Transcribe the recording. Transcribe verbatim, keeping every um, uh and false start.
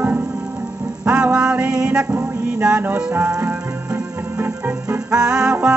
哀れな恋なのさ。